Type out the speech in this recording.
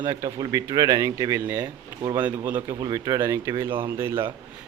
একটা ফুল Victoria dining table নিয়ে, কোরবানি উপলক্ষে ফুল Victoria dining table. আলহামদুলিল্লাহ।